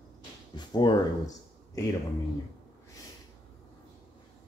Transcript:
Before it was 8 of them in you.